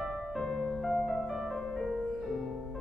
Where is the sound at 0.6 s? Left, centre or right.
Centre.